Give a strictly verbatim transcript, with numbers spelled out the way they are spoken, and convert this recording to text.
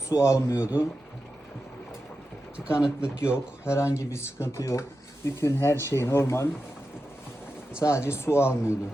Su almıyordu. Tıkanıklık yok. Herhangi bir sıkıntı yok. Bütün her şey normal. Sadece su almıyordu.